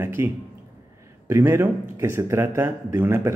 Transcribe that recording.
Aquí. Primero, que se trata de una persona.